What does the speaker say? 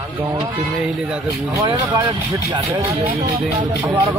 गाँव के में ही ले जाकर।